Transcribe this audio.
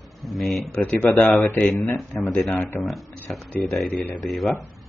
මේ ප්‍රතිපදාවට එන්න හැම දෙනාටම ශක්තිය ධෛර්යය ලැබේවා.